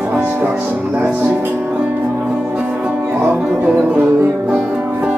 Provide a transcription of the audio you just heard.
Scots lassie on the borderline.